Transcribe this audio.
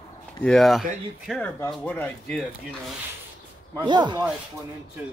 Yeah. That you care about what I did, you know. My whole life went into.